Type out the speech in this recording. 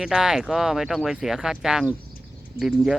ได้ก็ไม่ต้องไปเสียค่าจ้าง ดินเยอะ